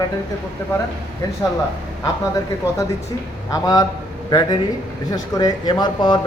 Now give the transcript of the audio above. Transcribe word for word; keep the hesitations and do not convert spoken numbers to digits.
ব্যাটারিতে করতে পারেন। ইনশাল্লাহ আপনাদেরকে কথা দিচ্ছি, আমার ব্যাটারি বিশেষ করে এমআর পাওয়ার।